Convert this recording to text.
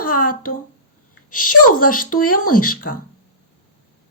Багато. Що влаштує мишка?